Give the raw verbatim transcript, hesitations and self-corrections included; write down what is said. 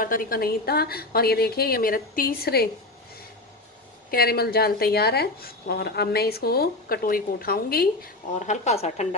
तरीका नहीं था। और ये देखिए, ये मेरा तीसरे कैरेमल जाल तैयार है। और अब मैं इसको कटोरी को उठाऊंगी और हल्का सा ठंडा।